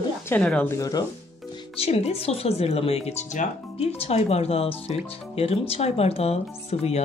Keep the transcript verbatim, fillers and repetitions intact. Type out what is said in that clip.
Kenara alıyorum. Şimdi sos hazırlamaya geçeceğim. Bir çay bardağı süt, yarım çay bardağı sıvı yağ.